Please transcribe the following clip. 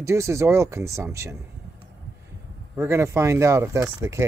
Reduces oil consumption. We're going to find out if that's the case.